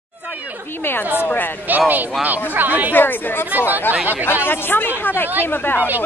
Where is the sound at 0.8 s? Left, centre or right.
Left.